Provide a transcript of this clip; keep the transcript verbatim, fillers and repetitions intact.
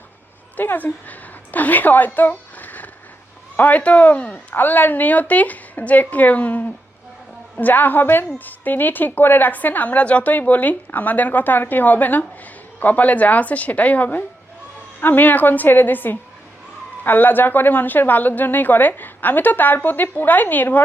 ঠিক আছে। তবে হয়তো হয়তো আল্লাহর নিয়তি যে যা হবে তিনি ঠিক করে রাখছেন। আমরা যতই বলি আমাদের কথা আর কি হবে না, কপালে যা আছে সেটাই হবে। আমিও এখন ছেড়ে দিছি, আল্লাহ যা করে মানুষের ভালোর জন্যই করে। আমি তো তার প্রতি পুরাই নির্ভর।